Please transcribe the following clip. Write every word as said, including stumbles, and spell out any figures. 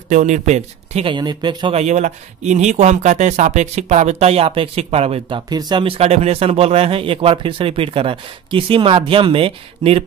हो निरपेक्ष, ठीक है, ये निरपेक्ष होगा ये वाला। इन्हीं को हम कहते हैं सापेक्षिक परावृत्तता या आपेक्षिक परावृत्तता। फिर से हम इसका डेफिनेशन बोल रहे हैं, एक बार फिर से रिपीट कर रहे हैं। किसी माध्यम में।